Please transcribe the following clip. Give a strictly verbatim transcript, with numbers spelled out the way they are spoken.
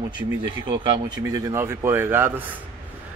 Multimídia aqui, colocar a multimídia de nove polegadas.